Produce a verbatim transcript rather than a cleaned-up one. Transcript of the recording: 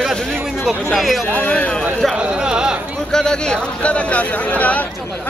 제가 늘리고 있는 거 꿀이에요. 자, 꿀가닥이 한 가닥 나왔어요. 한 가닥.